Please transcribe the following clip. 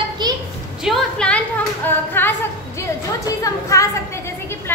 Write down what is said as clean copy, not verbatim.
कि जो प्लांट हम जो चीज़ हम खा सकते हैं, जैसे कि।